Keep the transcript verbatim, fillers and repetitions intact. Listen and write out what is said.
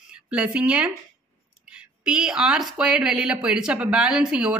Plus இங்கே PR squared வெளியில் போயிடுச்சு. அப்போ பேலன்ஸ் இங்கே ஒரு.